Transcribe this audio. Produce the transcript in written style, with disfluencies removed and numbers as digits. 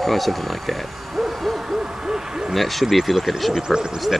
Probably something like that. And that should be, if you look at it, it should be perfectly steady.